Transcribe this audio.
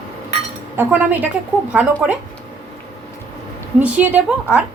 এখন আমি এটাকে খুব ভালো করে মিশিয়ে দেব আর।